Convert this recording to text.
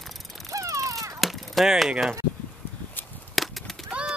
There you go.